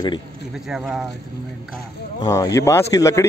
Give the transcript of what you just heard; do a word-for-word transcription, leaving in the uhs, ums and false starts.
लकड़ी। ये बच्चा इनका। हाँ, ये बांस की लकड़ी।